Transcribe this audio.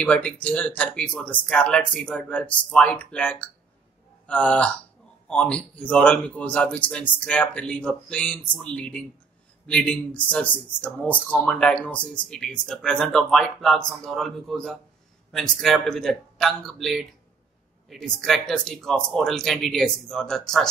Antibiotic therapy for the scarlet fever develops white plaque on his oral mucosa, which when scraped leave a painful bleeding surface. The most common diagnosis, it is the presence of white plaques on the oral mucosa when scraped with a tongue blade. It is characteristic of oral candidiasis or the thrush.